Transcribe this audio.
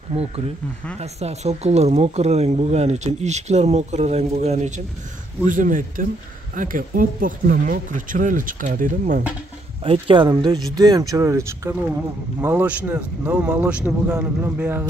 Мокрый. Pastdagi sokollar мокрый rang bo'lgani uchun, eshiklar мокрый rang bo'lgani uchun o'zim aytdim, aka, oppoq bilan мокрый chiroyli chiqadi dedim. Man aytganimdek juda ham chiroyli chiqqan. U молочный, no молочный bo'lgani bilan buyog'i.